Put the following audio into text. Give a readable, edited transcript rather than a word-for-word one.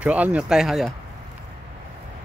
Tshuav ob lub nyuag qaij hov yom.